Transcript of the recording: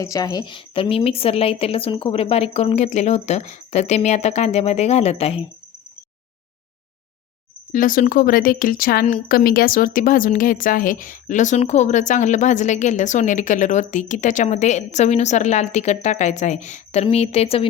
आहे. तर मी मिक्सरला इथे लसूण खोबरे बारीक करून घेतलेलं होतं, तर ते मी आता कांद्यामध्ये घालत आहे. लसूण खोबरं देखील छान कमी गॅसवरती भाजून घ्यायचं आहे. लसूण खोबरं चांगलं भाजलं गेलं सोनेरी कलरवरती की त्याच्यामध्ये चवीनुसार लाल तिखट टाकायचं आहे. तर मी इथे चवी